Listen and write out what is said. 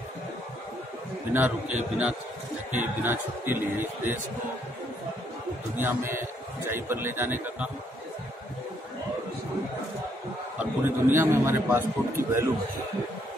बिना रुके, बिना थके, बिना छुट्टी लिए इस देश को दुनिया में ऊंचाई पर ले जाने का काम और पूरी दुनिया में हमारे पासपोर्ट की वैल्यू बढ़ी है।